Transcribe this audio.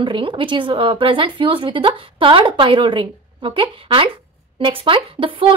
Ring which is present fused with the third pyrrole ring. Okay, and next point, the four.